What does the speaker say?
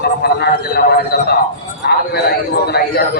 పల్నాడు జిల్లా వారి జత 4505 అడుగుల.